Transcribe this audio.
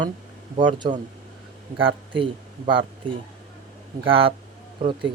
বর্জন, ঘাটতি বাড়তি, ঘাত প্রতিঘাত।